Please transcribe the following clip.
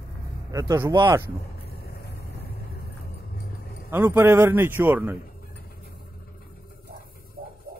Это ж важно. А ну переверни чорний.